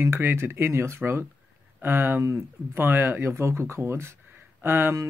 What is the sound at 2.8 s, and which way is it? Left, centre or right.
Speech, right.